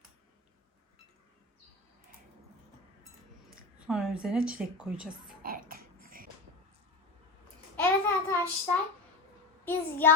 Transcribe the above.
Sonra üzerine çilek koyacağız. Evet. Evet arkadaşlar. Biz